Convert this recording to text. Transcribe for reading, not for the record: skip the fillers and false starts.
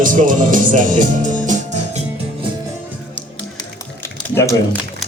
Обов'язково на концерті. Дякую.